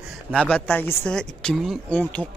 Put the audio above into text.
Navbatdagisi 2019.